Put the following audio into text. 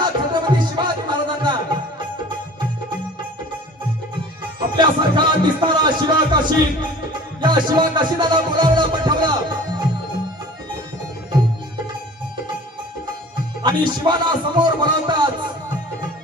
छत्रपती शिवाजी महाराजांना आपल्यासारखा दिसणारा शिवा काशीद, या शिवा काशीदाला बोलावला, पाठवला आणि शिवाला समोर बोलावताच.